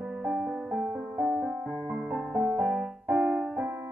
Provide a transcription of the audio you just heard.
(no speech)